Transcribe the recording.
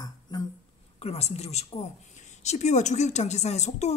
걸 말씀드리고 싶고, CPU와 주기억장치 사이의 속도